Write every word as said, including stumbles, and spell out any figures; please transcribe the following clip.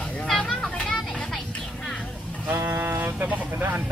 แซลมอนของแพนด้าไหนจะใส่ชีสค่ะ เอ่อแซลมอนของแพนด้าอัน